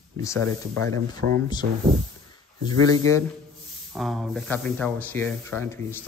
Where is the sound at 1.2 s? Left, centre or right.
Right.